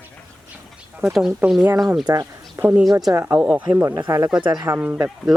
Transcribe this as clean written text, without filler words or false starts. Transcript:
ก็ตรงนี้นะหอมจะพวกนี้ก็จะเอาออกให้หมดนะคะ แล้วก็จะทำแบบ